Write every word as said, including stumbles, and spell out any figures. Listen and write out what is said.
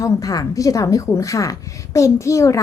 ช่องทางที่จะทำให้คุณค่ะ เป็นที่รัก